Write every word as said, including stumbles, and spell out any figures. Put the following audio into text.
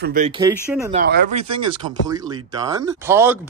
From vacation, and now everything is completely done. Pog.